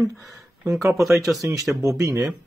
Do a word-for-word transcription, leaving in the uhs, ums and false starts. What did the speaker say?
În capăt aici sunt niște bobine.